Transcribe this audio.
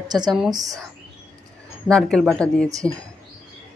চা চামচ নারকেল বাটা দিয়েছি।